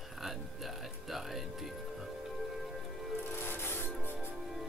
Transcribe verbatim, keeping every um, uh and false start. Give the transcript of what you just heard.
Had that idea.